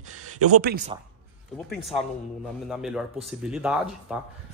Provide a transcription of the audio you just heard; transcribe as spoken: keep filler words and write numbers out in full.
Eu vou pensar. Eu vou pensar no, na, na melhor possibilidade, tá?